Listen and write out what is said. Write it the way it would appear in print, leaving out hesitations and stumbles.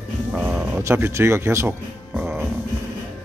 어차피 저희가 계속